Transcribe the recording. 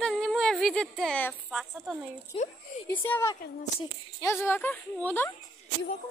Да не му ја видите фацата на YouTube. И сега вака, значи, јас вака одам и вака.